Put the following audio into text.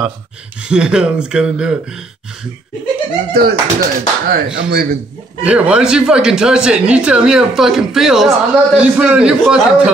Yeah, I was gonna do it. Do it. Do it. All right, I'm leaving. Here, why don't you fucking touch it and you tell me how it fucking feels? No, I'm not that And you put it on your fucking tongue.